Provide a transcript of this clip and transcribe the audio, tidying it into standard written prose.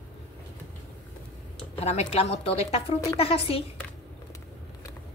Ahora mezclamos todas estas frutitas así.